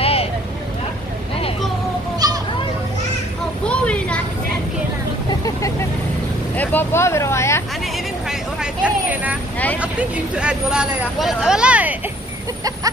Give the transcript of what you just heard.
Oo boobeyna is arkeena. Ee boobir waaya. Ani idin waxay is arkeynaa. Abtinka intu aad walaalaya. Wallahi.